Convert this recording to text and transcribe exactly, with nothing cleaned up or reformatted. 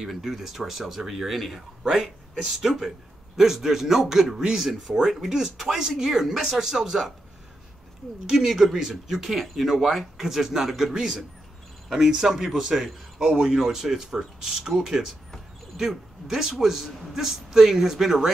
Even do this to ourselves every year anyhow, right? It's stupid. There's, there's no good reason for it. We do this twice a year and mess ourselves up. Give me a good reason. You can't. You know why? 'Cause there's not a good reason. I mean, some people say, oh, well, you know, it's, it's for school kids. Dude, this was, this thing has been around.